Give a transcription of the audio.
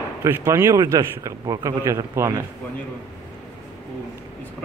То есть планируешь дальше, как бы, как у тебя там планы? Конечно, планирую.